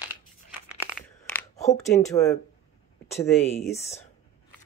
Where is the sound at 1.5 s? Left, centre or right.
Centre.